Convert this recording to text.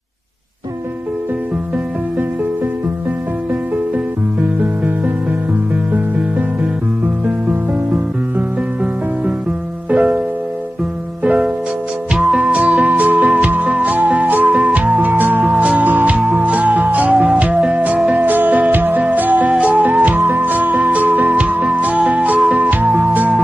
(no speech)